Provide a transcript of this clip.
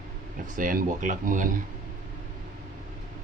หลักแสนบวกหลักหมื่น